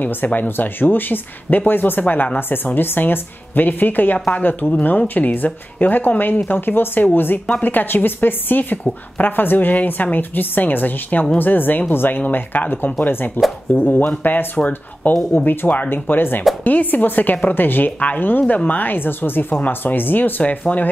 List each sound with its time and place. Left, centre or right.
0.0 s speech: left